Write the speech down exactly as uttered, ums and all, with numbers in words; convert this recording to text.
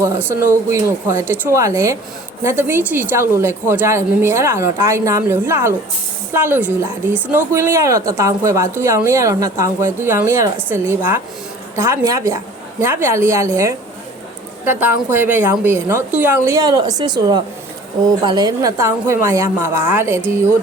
Snow Queen လို့ခေါ်တယ်တချို့ကလည်းနတ်သမီးချီကျောက်လို့လည်းခေါ်ကြတယ်မမေအဲ့ဒါတော့တိုင်းနားမလို့လှလို့လှလို့ယူလာဒီ Snow Queen လေးကတော့တစ်သောင်းခွဲပါသူရောင်လေးကတော့နှစ်သောင်းခွဲသူရောင်လေးကတော့အစ်စ်လေးပါဒါကမြပြမြပြလေးကလည်းတစ်သောင်းခွဲပဲရောင်းပေးရနော်သူရောင်လေးကတော့အစ်စ်ဆိုတော့ဟိုဗာလဲနှစ်သောင်းခွဲမှရမှာပါတဲ့ဒီဟို။